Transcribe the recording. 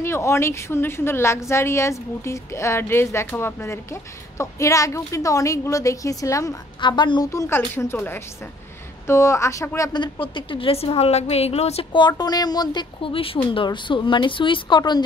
অনেক সুন্দর সুন্দর luxurious boutique dress দেখাবো আপনাদেরকে। তো এর আগেও কিন্তু অনেকগুলো দেখিয়েছিলাম, আবার নতুন কালেকশন চলে আসছে। তো আশা করি আপনাদের প্রত্যেকটা ড্রেসই ভালো লাগবে। এগুলো হচ্ছে কটনের মধ্যে খুবই সুন্দর, মানে সুইস কটন।